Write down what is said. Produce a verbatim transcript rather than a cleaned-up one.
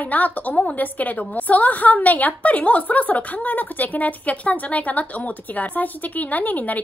いなと思うんですけれども、その反面、やっぱりもうそろそろ考えなくちゃいけない時が来たんじゃないかなって思う時がある。最終的に何になり